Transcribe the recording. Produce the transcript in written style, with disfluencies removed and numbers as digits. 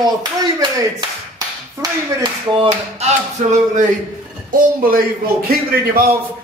3 minutes. 3 minutes gone. Absolutely unbelievable. Keep it in your mouth.